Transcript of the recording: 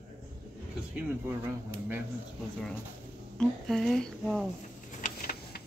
Because humans were around when the mammoths was around. Okay. Wow.